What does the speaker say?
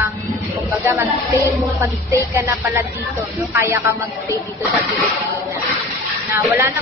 Kumbaga, mag-stay ka na pala dito, no? Kaya ka magstay dito sa Pilipinas. Na wala na.